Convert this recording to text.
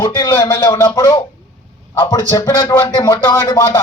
14లో MLA ఉన్నప్పుడు అప్పుడు చెప్పినటువంటి మొట్టమొదటి మాట.